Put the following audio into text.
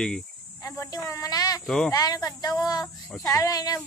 मैं पोटी मना तो बैन कर दो। अच्छा। सारे।